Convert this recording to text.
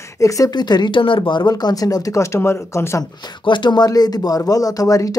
Except with written or verbal consent of the customer concerned. कस्टमरले यदि verbal अथवा return.